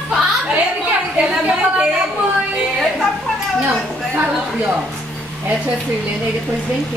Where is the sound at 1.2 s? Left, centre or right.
Centre.